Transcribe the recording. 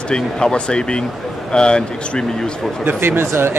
Power saving and extremely useful for the famous